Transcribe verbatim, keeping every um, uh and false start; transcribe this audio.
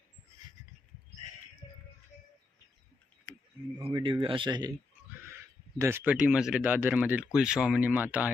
भव्य दिव्य असं हे दसपटी मजरे दादरमधील कुलस्वामिनी माता आहे.